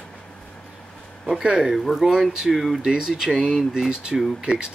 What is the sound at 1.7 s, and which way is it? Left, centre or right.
Speech, centre.